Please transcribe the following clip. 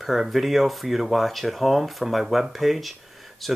Prepare a video for you to watch at home from my webpage so